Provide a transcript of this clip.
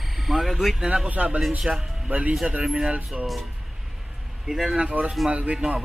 Mga kaguhit na nako sa Valencia, Valencia Terminal. So pila na lang ka oras mga kaguhit, no?